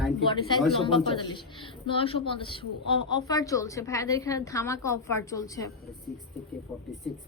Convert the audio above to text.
Body size লম্বা 45, 950। Offer চলছে ভাইয়াদের এখানে, ধামাকা অফার চলছে। 6 থেকে 46।